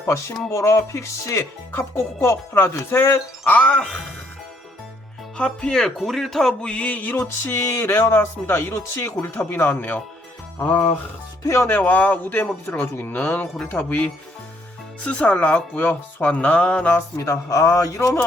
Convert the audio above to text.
신보러, 픽시, 카프코, 코코 하나 둘 셋. 아, 하필 고릴타 V 이로치 레어 나왔습니다. 이로치 고릴타 V 나왔네요. 아, 숲의 연애와 우대먹 기술을 가지고 있는 고릴타 V 스살 나왔고요. 소환나 나왔습니다. 아, 이러면.